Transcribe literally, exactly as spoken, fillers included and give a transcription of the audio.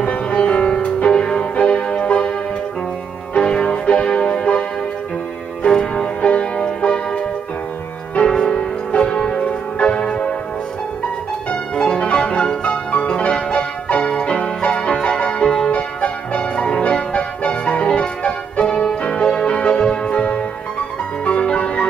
(no speech)